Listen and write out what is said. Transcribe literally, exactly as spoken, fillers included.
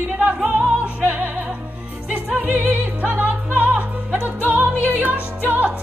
Себе дороже. Здесь царит она одна, этот дом ее ждет.